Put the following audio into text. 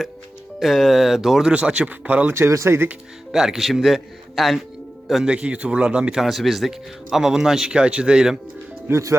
Doğru dürüst açıp paralı çevirseydik belki şimdi en öndeki YouTuber'lardan bir tanesi bizdik. Ama bundan şikayetçi değilim. Lütfen.